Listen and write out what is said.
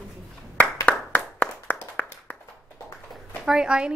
All right, I